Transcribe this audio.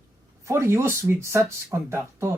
for use with such conductor.